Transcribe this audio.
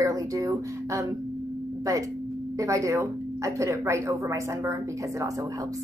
Rarely do, but if I do, I put it right over my sunburn because it also helps.